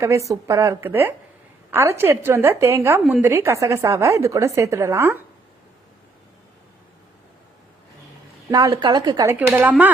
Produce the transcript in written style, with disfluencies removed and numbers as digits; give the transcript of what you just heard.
சூப்பராக இருக்குது. அரைச்சி எடுத்துட்டு வந்த தேங்காய், முந்திரி, கசகசாவை இது கூட சேர்த்துடலாம். 4 கலக்கு கலக்கி விடலாமா?